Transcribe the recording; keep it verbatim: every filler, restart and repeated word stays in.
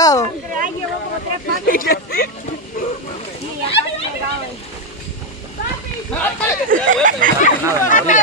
Ya llevó como tres pasos. Sí, ya casi llegaba.